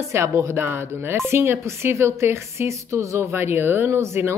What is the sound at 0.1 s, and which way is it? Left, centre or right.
Speech, right.